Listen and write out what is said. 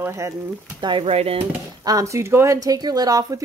Go ahead and dive right in. So you go ahead and take your lid off with